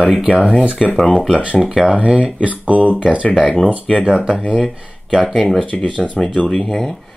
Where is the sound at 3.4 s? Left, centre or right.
Left.